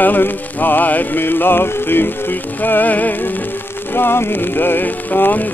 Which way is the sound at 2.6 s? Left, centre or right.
Left.